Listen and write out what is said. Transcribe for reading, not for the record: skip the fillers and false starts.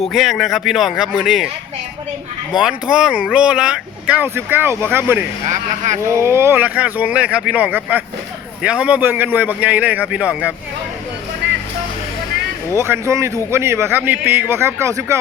ถูกแห้งนะครับพี่น้องครับมื้อนี้ หมอนทองโลละ 99บ่ครับมื้อนี้ ครับราคา โอ้ราคาส่งเลยครับพี่น้องครับอ่ะเดี๋ยวเขามาเบิ่งกันหน่วยบักใหญ่เลยครับพี่น้องครับ โอ้คันช่วงนี้ถูกกว่านี้บ่ครับนี่ปีกบ่ครับ99